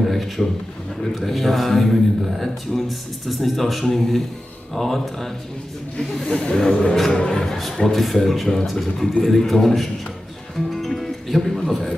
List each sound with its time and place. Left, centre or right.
0.0 s a sound: centre
1.2 s speech: centre
6.2 s speech: left
6.5 s speech: centre
7.4 s a sound: centre
7.8 s speech: centre
10.7 s music: centre